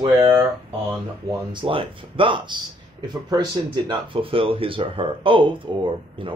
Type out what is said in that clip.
Swear on one's life. Thus, if a person did not fulfill his or her oath, or,